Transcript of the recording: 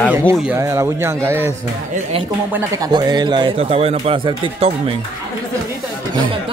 La bulla, la buñanga esa. Es como buena te canta. Pues esto está bueno para hacer TikTok, men.